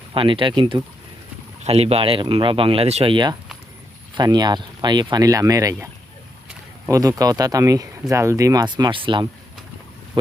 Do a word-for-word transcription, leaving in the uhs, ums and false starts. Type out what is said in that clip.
পানিটা কিন্তু খালি বাড়ের, আমরা বাংলাদেশ আইয়া পানি আর পানি পানি লামের আইয়া। ও দুঃখা অর্থাৎ আমি জাল দিয়ে মাছ মারছিলাম।